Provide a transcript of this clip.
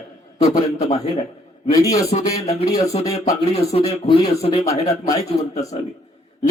तोपर्यंत माहेर आहे. वेडी असू दे, लंगडी असू दे, पांगडी असू दे, खुळी असू दे, माहेरात माय जिवंत असावी.